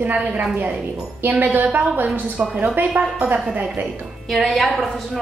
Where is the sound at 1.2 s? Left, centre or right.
Right.